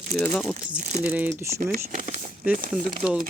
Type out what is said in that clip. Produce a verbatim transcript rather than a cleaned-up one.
Liradan otuz iki liraya düşmüş. Ve fındık dolgu.